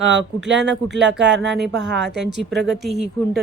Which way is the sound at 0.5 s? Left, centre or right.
Right.